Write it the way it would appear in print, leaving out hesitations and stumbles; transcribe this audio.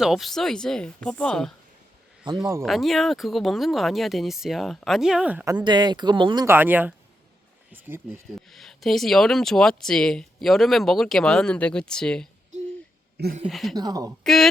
없어 이제. 봐봐. 안 먹어. 아니야, 그거 먹는 거 아니야, 데니스야. 아니야, 안 돼. 그거 먹는 거 아니야. Das geht nicht. 데니스 여름 좋았지. 여름엔 먹을 게 많았는데, 그치? Genau. 끝.